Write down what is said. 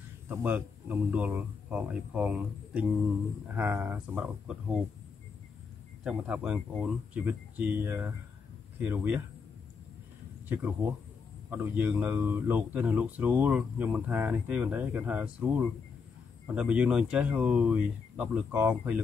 ទៅបើកនៅមណ្ឌលផងអីផងទិញអាហារសម្រាប់ឲ្យគាត់ហូប។ ចឹងមកថាបងប្អូនជីវិតជាឃរវាសជាគ្រហស្ថអត់ដូចយើងនៅលោកទេនៅលោកស្រួលខ្ញុំមិនថានេះទេប៉ុន្តែគេថាស្រួលប៉ុន្តែបើយើងនៅចេះអើយ10លើកង20លើ។